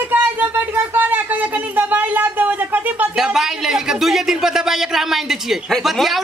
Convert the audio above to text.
काहे जब बैठ के करे कहे कनी दवाई ला देबो जे कथी बतिया। दवाई ले के दुइये दिन पर दवाई एकरा हम आनि दै छियै। बतियाउ।